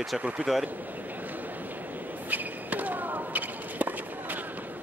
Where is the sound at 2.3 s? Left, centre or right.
Right.